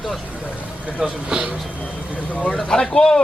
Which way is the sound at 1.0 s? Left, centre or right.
Centre.